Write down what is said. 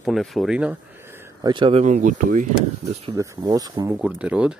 Spune Florina. Aici avem un gutui destul de frumos cu muguri de rod.